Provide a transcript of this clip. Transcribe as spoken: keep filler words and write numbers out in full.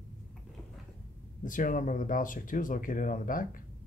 The serial number of the BallisTec two is located on the back.